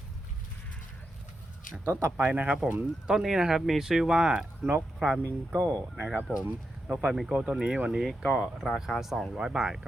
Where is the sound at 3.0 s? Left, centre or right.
Centre.